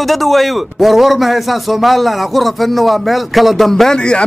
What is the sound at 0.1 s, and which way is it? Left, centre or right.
A man's voice, centre.